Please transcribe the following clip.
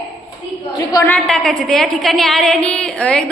त्रिकोणात टाकायचे. ते या ठिकाणी आर्यानी.